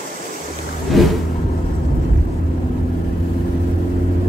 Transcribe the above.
(no speech)